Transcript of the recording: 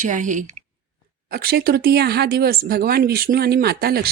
आहे. अक्षय तृतीया हा दिवस भगवान विष्णू आणि माता लक्ष्मी.